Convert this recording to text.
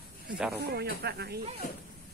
Secara Oh, nyoklat naik.